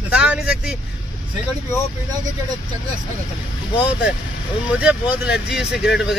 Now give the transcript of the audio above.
बता नहीं सकती। सिगरेट भी वो पीना कि जेड़े चंगे सख्त ने। बहुत है, मुझे बहुत एलर्जी है सिगरेट वगैरह।